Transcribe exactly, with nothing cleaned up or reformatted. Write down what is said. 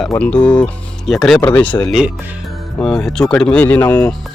ಒಂದು ಎಕರೆ ಪ್ರದೇಶದಲ್ಲಿ ಆ, ಹೆಚ್ಚು ಕಡಿಮೆ ಇಲ್ಲಿ ನಾವು.